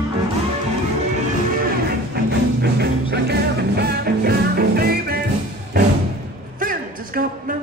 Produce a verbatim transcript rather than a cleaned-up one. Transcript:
Slack as a baby. Friends has got no.